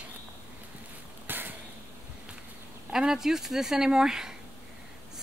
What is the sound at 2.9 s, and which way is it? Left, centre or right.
Speech, centre.